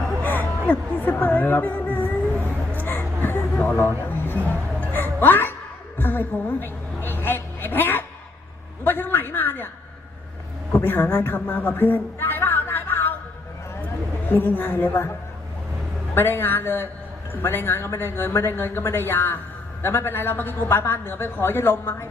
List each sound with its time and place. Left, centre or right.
0.2 s music: left
2.7 s a sound: left
3.8 s speech: left
4.8 s music: left
6.0 s a sound: left
8.8 s a man's voice: left
10.7 s a sound: left
14.3 s speech: left
16.1 s speech: left